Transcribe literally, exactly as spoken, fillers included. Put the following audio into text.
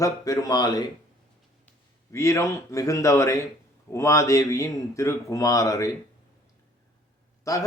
பெருமாளே, வீரம் மிகுந்தவரே, உமாதேவியின் திருக்குமாரரே. தக.